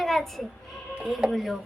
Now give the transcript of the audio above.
গেছে এগুলো।